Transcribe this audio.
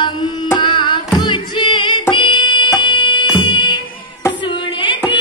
अम्मा पुछदी सुनदी।